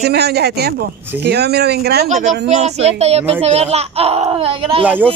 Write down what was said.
Sí, me dijeron ya hace tiempo. Sí. Que yo me miro bien grande, pero no soy. Yo cuando fui a la fiesta yo empecé a verla, oh, grande. La yo